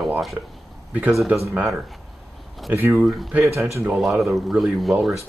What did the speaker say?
Wash it? Because it doesn't matter. If you pay attention to a lot of the really well-respected